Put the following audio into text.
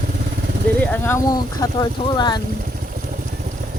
Diri ang among katortoran.